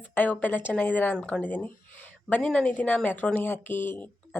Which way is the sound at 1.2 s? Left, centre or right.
Left.